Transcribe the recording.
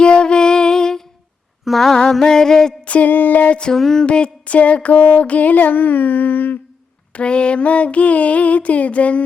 മാമരച്ചില്ല ചുംബിച്ച കോകിലം പ്രേമഗീതിതൻ.